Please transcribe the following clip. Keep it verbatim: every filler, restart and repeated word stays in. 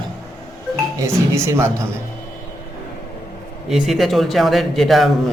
এসিডিসির মাধ্যমে। এসিতে চলছে আমাদের যেটা।